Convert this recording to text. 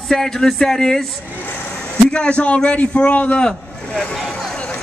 Angeles, that is. You guys all ready for all the